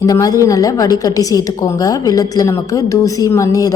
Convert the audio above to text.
இந்த மாதிரி நல்லா வடிகட்டி சேர்த்துக்கோங்க. வெல்லத்தில் நமக்கு தூசி மண்.